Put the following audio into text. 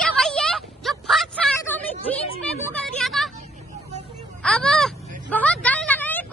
ये वही है जो फर्स्ट साल को मैं जीन्स में वो कर दिया था। अब बहुत डर लग रहा है।